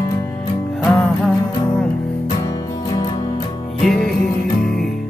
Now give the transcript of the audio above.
Uh-huh. Yeah.